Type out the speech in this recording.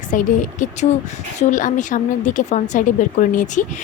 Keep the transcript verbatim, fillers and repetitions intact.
সাইডে কিছু চুল আমি সামনের দিকে ফ্রন্ট সাইডে বের করে নিয়েছি।